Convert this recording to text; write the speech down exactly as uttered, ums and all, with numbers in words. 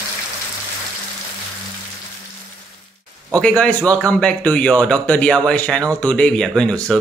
Okay guys, welcome back to your Doctor D I Y channel. Today we are going to serve